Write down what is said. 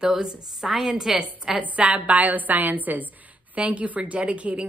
Those scientists at SAb Biosciences, thank you for dedicating